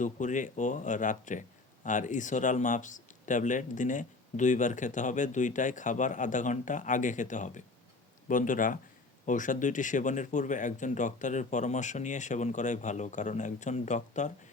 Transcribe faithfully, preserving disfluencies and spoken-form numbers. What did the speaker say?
দুপুরে ও রাত্রে। আর Esoral MUPS tablet দিনে দুইবার খেতে হবে, দুইটাই খাবার আধা ঘন্টা আগে খেতে হবে। বন্ধুরা, ঔষধ দুইটি সেবনের পূর্বে একজন ডক্টরের পরামর্শ নিয়ে সেবন করাই ভালো, কারণ একজন ডক্টর।